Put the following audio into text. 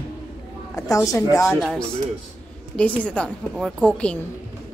$1,000. That's just for this. This is for cooking.